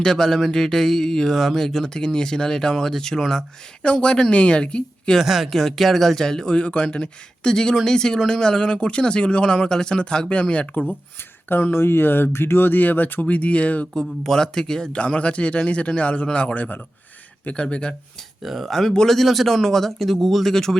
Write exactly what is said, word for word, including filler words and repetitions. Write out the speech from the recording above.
Inter পার্লামেন্টারিটাই আমি একজনের থেকে নিয়েছি, নাহলে এটা আমার কাছে ছিল না। এরকম কয়েকটা নেই আর কি। হ্যাঁ, care girl child, ওই ওই কয়েনটা নেই। তো যেগুলো নেই সেগুলো নিয়ে আমি আলোচনা করছি না, সেগুলো যখন আমার কালেকশানে থাকবে আমি অ্যাড করবো। কারণ ওই ভিডিও দিয়ে বা ছবি দিয়ে বলার থেকে আমার কাছে যেটা নেই সেটা নিয়ে আলোচনা না করাই ভালো। বেকার বেকার আমি বলে দিলাম সেটা অন্য কথা, কিন্তু গুগল থেকে ছবি।